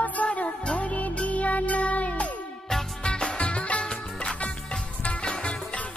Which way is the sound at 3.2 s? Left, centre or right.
Left.